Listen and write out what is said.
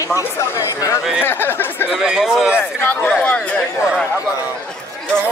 You know what I mean? You know what I mean?